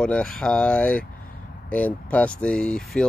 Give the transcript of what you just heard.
High and past the field.